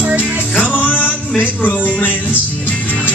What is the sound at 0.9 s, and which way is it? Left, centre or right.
Music, left.